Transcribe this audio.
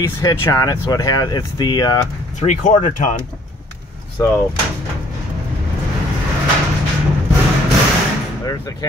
Hitch on it, so it's the 3/4 ton. So there's the